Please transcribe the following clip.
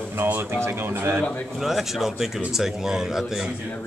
and all the things that go into that? I actually don't think it'll take long. I think